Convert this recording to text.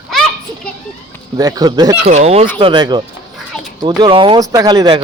দেখো দেখো অবস্থা দেখো, তোজোর অবস্থা খালি দেখো।